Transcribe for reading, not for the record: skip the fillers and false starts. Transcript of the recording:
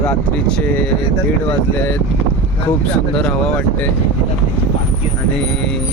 रात्रीचे 1:30 वाजले आहेत. खूप सुंदर हवा वाटते आणि.